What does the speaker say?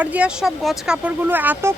Gorgeous সব গজ কাপড়গুলো এত।